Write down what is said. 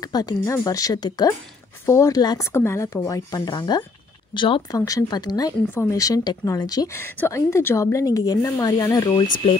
பார்த்தீங்கன்னா வருஷத்துக்கு 4 லேக்ஸ்க்கு மேலே ப்ரொவைட் பண்ணுறாங்க. ஜாப் ஃபங்க்ஷன் பார்த்திங்கன்னா information technology. So இந்த ஜாபில் நீங்கள் என்ன மாதிரியான ரோல்ஸ் ப்ளே